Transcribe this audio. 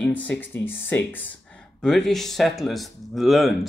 1866, British settlers learned